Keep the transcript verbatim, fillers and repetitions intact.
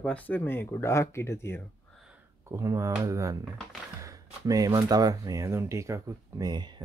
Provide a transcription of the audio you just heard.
පස්සේ මේ ගොඩාක් ඉඩ තියෙනවා. කොහොම ආවද දන්නේ. මේ මං තව මේ ඇඳුම් ටිකකුත් මේ.